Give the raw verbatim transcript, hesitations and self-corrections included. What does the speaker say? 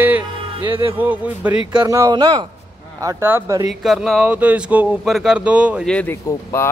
ये देखो, कोई बारीक करना हो ना, आटा बारीक करना हो तो इसको ऊपर कर दो। ये देखो।